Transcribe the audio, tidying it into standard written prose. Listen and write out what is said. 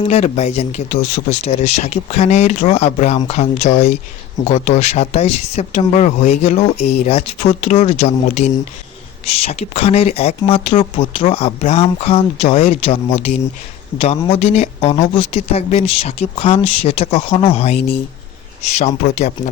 বাংলার ভাইজান খ্যাত সুপারস্টার শাকিব খানের আব্রাহাম খান জয়। গত 27 সেপ্টেম্বর হয়ে গেল এই রাজপুত্রর জন্মদিন। শাকিব খানের একমাত্র পুত্র আব্রাহাম খান জয়ের জন্মদিন। জন্মদিনে অনুপস্থিত থাকবেন শাকিব খান, সেটা কখনো হয়নি। সম্প্রতি আপনারা।